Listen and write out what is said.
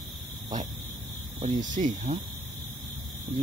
But what do you see, huh? What do